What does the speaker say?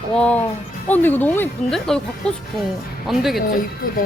와. 아, 근데 이거 너무 예쁜데? 나 이거 갖고 싶어. 안 되겠지? 어, 이쁘다.